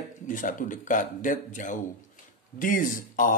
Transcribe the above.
Di satu dekat, that jauh. These.